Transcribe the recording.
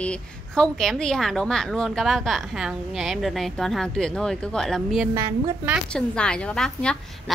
Không kém gì hàng đấu mạn luôn các bác ạ. Hàng nhà em đợt này toàn hàng tuyển thôi, cứ gọi là miên man mướt mát chân dài cho các bác nhá.